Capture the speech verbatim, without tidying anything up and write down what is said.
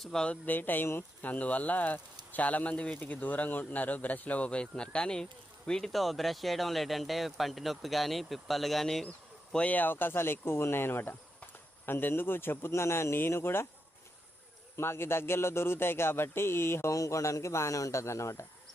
అవుద్ది టైము. అందువల్ల చాలామంది వీటికి దూరంగా ఉంటున్నారు, బ్రష్లో ఉపయోగిస్తున్నారు. కానీ వీటితో బ్రష్ చేయడం లేదంటే పంటి నొప్పి కానీ పిప్పలు కానీ పోయే అవకాశాలు ఎక్కువ ఉన్నాయన్నమాట. అంతెందుకు చెప్తున్నాను, నేను కూడా మాకు దగ్గరలో దొరుకుతాయి కాబట్టి ఈ తోముకోవడానికి బాగానే ఉంటుంది అన్నమాట.